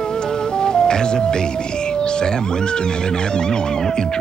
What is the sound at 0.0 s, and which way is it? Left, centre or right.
Speech, centre.